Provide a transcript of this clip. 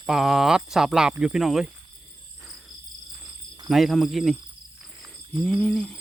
ปาดสาบลาบอยู่พี่น้องเอ้ย ไหนทำเมื่อกี้นี่ นี่นี่นี่นี่